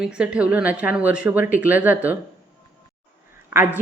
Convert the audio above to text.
Mix ठेवलं ना, छान वर्षभर टिकलं जातं. आजी.